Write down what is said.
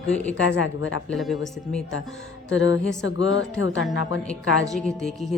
एका जागेवर आपल्याला व्यवस्थित मिळतात. तर हे सगळं ठेवताना पण एक काळजी घेते की हे.